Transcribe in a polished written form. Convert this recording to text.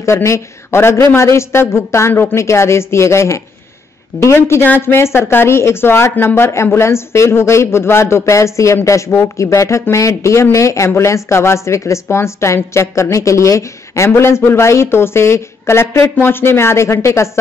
करने और अग्रिम आदेश तक भुगतान रोकने के आदेश दिए गए हैं। डीएम की जांच में सरकारी 108 number ambulance fail हो गई। बुधवार दोपहर सीएम डैशबोर्ड की बैठक में डीएम ने एम्बुलेंस का वास्तविक response time check करने के लिए एम्बुलेंस बुलवाई तो उसे कलेक्ट्रेट पहुंचने में आधे घंटे का।